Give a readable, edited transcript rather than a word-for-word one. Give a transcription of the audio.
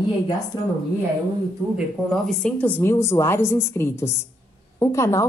E gastronomia é um youtuber com 900 mil usuários inscritos. O canal.